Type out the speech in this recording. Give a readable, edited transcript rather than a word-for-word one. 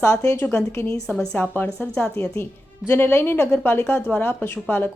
સાથે જ ગંદકીની સમસ્યા પણ સર્જાતી હતી, જેને લઈને નગરપાલિકા દ્વારા પશુપાલકો.